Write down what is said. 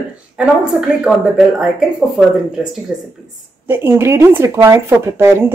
And also click on the bell icon for further interesting recipes. The ingredients required for preparing